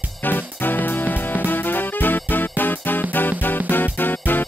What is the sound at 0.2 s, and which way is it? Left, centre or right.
Music, left.